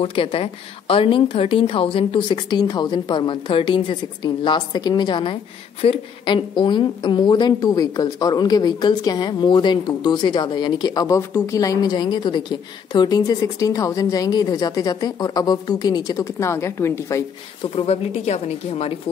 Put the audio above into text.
कहता है earning 13,000 to 16,000 per month, 13 से 16 लास्ट सेकंड में जाना है। फिर and owning more than 2 vehicles, और उनके व्हीकल्स क्या हैं, मोर देन 2, दो से ज्यादा, यानी कि अबव 2 की लाइन में जाएंगे। तो देखिए 13 से 16,000 जाएंगे इधर जाते जाते, और अबव 2 के नीचे तो कितना आ गया 25। तो प्रोबेबिलिटी क्या बनेगी हमारी?